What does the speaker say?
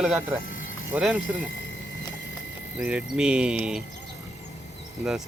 காட்டுறேன், ஒரே நிமிஷம் இருங்க. இந்த ரெட்மி இந்த.